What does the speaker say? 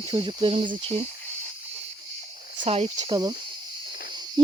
Çocuklarımız için sahip çıkalım.